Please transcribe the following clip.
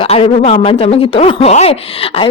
আরে বাবা, আমার জামা কি তোর হয়?